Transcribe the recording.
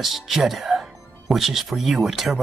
Jetta, which is for you a turbo.